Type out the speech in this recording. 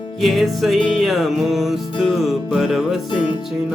యేసయ్య మోస్తు పరవశించిన.